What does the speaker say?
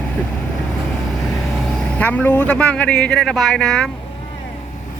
ทำรูซะมั่งก็ดีจะได้ระบายน้ำ